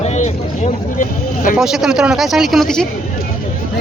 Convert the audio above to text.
तर पाहू शकता मित्रांनो, काय सांगली किंमत तिची?